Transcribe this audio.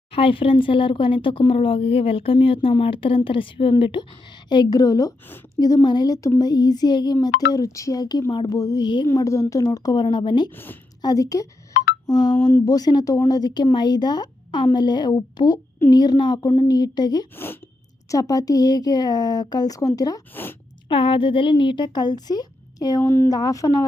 Hi friends, ಎಲ್ಲರಿಗೂ Anita Kumar ವ್ಲಾಗಿಗೆ welcome. ಇವತ್ತು ನಾವು ಮಾಡ್ತಾರಂಥ ರೆಸಿಪಿ ಬಂದುಬಿಟ್ಟು ಎಗ್ ರೋಲು. ಇದು ಮನೇಲಿ ತುಂಬ ಈಸಿಯಾಗಿ ಮತ್ತು ರುಚಿಯಾಗಿ ಮಾಡ್ಬೋದು. ಹೇಗೆ ಮಾಡೋದು ಅಂತ ನೋಡ್ಕೊಬರೋಣ ಬನ್ನಿ. ಅದಕ್ಕೆ ಒಂದು ಬೋಸೆನ ತೊಗೊಂಡು ಅದಕ್ಕೆ ಮೈದಾ, ಆಮೇಲೆ ಉಪ್ಪು, ನೀರನ್ನ ಹಾಕ್ಕೊಂಡು ನೀಟಾಗಿ ಚಪಾತಿ ಹೇಗೆ ಕಲಿಸ್ಕೊತೀರ ಆ ಹದದಲ್ಲಿ ನೀಟಾಗಿ ಕಲಸಿ ಒಂದು half an hour.